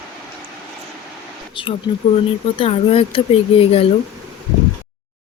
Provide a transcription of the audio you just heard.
স্বপ্ন পূরণের পথে আরও এক ধাপ এগিয়ে গেল।